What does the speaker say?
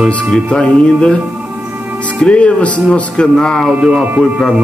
Inscrito ainda, inscreva-se no nosso canal, dê um apoio para nós.